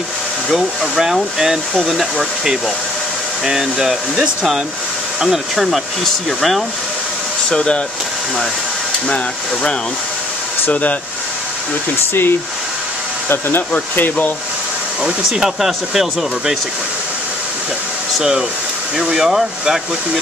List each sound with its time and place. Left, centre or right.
0.5 s speech: centre
5.2 s speech: centre
7.4 s speech: centre
9.1 s speech: left
12.1 s speech: left
13.7 s speech: left
15.0 s speech: centre
19.1 s speech: centre